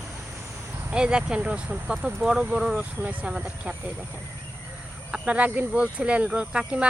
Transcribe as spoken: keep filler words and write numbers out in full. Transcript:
এই দেখেন রসুন, কত বড় বড় রসুন হয়েছে আমাদের খেতে। দেখেন, আপনারা একদিন বলছিলেন কাকিমা।